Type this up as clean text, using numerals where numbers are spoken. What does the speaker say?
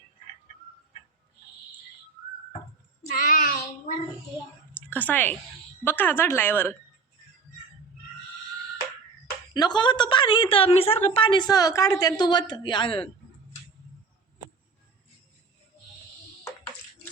नाही, वरती. कसा आहे बघ, कसा चढलाय वर. नको होतो पाणी इथं, मी सारखं पाणी काढते आणि तू वत.